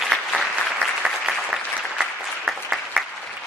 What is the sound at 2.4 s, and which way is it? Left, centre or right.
Applause, centre.